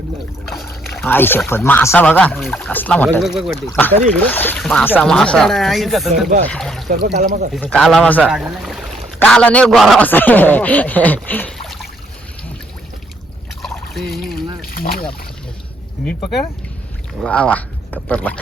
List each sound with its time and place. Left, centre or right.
0.4 s speech: centre
7.2 s speech: right
7.5 s speech: centre
13.6 s trickle: centre
14.7 s boat: left
17.2 s speech: centre